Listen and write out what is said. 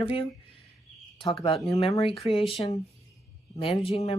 Interview, talk about new memory creation, managing memory.